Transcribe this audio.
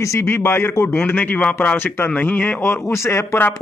किसी भी बायर को ढूंढने की वहां पर आवश्यकता नहीं है और उस ऐप पर आप।